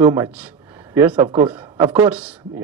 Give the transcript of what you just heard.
So much. Yes, of course. Of course.